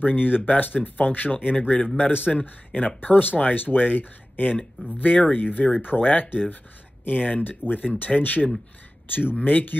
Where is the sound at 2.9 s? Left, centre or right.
Left.